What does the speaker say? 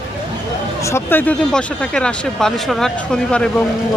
সপ্তাহে দুদিন বসে থাকে রাজশাহী বানেশ্বর হাট, শনিবার এবং